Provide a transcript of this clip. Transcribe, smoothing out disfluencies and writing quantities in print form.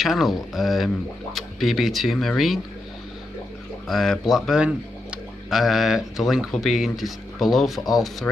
Channel, BB2 Marine, Blackburn. The link will be below for all three.